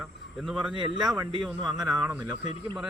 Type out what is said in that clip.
എന്ന് പറഞ്ഞ് എല്ലാ വണ്ടിയും ഒന്നും അങ്ങനെ ആവണമെന്നില്ല. ശരിക്കും പറഞ്ഞാൽ.